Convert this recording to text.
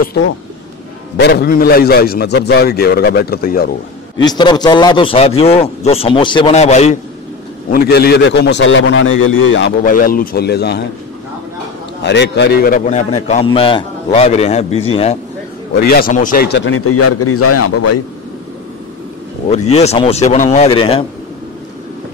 दोस्तों बर्फ भी मिलाई जाए इसमें, जब जाके घेवर का बैटर तैयार हो। इस तरफ चलना तो साथियों जो समोसे बनाए भाई उनके लिए देखो मसाला बनाने के लिए यहाँ पर भाई आलू छोले जा हैं। हर एक कारीगर अपने अपने काम में लाग रहे हैं, बिजी हैं। और यह समोसे की चटनी तैयार करी जाए यहाँ पर भाई, और ये समोसे बनने लाग रहे हैं।